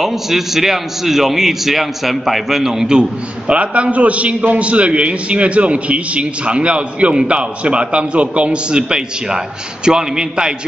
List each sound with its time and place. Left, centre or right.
0.0 s a man's voice: centre